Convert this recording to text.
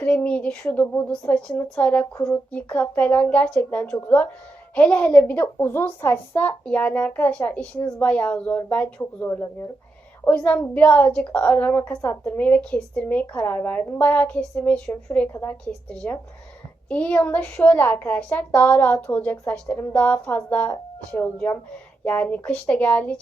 Kremiydi, şudu budu, saçını tara, kurut, yıka falan gerçekten çok zor. Hele hele bir de uzun saçsa yani arkadaşlar işiniz bayağı zor. Ben çok zorlanıyorum. O yüzden birazcık ara makas attırmayı ve kestirmeyi karar verdim. Bayağı kestirmeyi düşünüyorum. Şuraya kadar kestireceğim. İyi yanında şöyle arkadaşlar, daha rahat olacak saçlarım. Daha fazla şey olacağım. Yani kış da geldiği için.